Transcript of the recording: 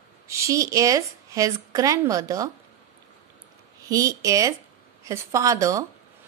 She is his grandmother. He is his father.